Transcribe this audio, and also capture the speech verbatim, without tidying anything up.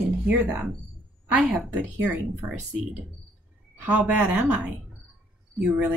Can hear them. I have good hearing for a seed. How bad am I? You really